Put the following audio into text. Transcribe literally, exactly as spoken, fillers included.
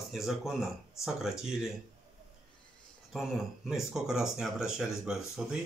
Незаконно сократили. Потом мы сколько раз не обращались бы в суды.